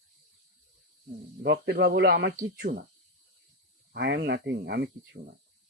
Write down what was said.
ভক্তের ভাব হলো আমার কিচ্ছু না, I am nothing, আমি কিছু না।